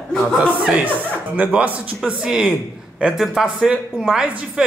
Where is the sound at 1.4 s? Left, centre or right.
Centre.